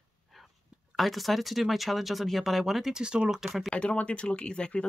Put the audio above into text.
I decided to do my challenges in here, but I wanted them to still look different. I didn't want them to look exactly the